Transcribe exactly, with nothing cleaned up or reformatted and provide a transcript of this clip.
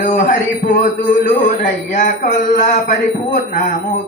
హరిపోతులు రయ్య కొల్ల పరిపూర్ణము.